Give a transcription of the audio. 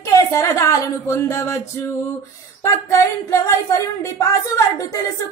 సరదాలను పొందవచ్చు. పక్క ఇంట్లో వైఫై ఉండి పాస్వర్డ్ తెలుసు.